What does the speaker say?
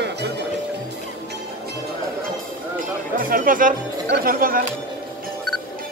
ಸ್ವಲ್ಪ ಸರ್, ಸ್ವಲ್ಪ ಸರ್.